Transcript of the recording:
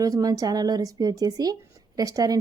ఈరోజు మన ఛానల్లో రెసిపీ వచ్చేసి రెస్టారెంట్.